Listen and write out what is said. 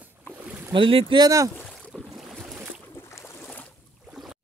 Maliliit ko yan ah.